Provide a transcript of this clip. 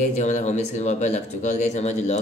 जो हमारा home screen wallpaper लग चुका है। और गाइस हमारा जो लॉक।